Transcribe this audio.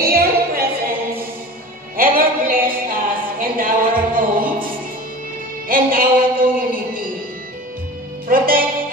Your presence ever bless us and our homes and our community. Protect.